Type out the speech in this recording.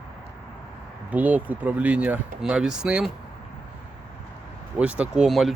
Блок управління навісним. Ось такого малючка.